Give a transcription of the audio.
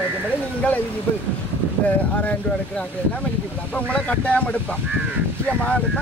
நீங்கள் எலிஜிபிள். இந்த 6000 ரூபா எடுக்கிற ஆட்கள் எல்லாம் எலிஜிபிள். அப்போ உங்களை கட்டாயம் எடுப்பான், நிச்சயமாக எடுப்பான்.